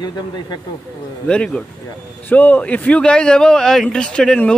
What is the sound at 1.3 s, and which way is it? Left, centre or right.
Speech, centre.